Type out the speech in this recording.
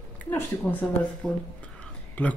Nu știu cum să vă spun.